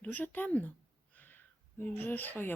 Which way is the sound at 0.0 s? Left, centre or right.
Left.